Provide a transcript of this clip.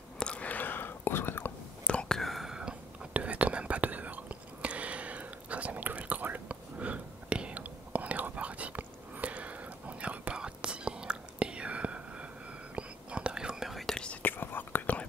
Aux oiseaux. Donc, devait être même pas 2 heures. Ça, c'est mes nouvelles grolles. Et on est reparti. On est reparti et on arrive aux merveilles d'Alice. Et tu vas voir que dans les